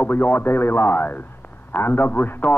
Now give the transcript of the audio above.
Over your daily lives and of restoring.